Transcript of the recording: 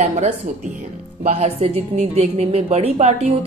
Glamorous होती हैं। बाहर से जितनी देखने में बड़ी पार्टी होती।